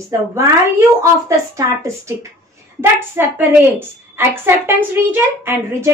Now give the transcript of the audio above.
The value of the statistic that separates acceptance region and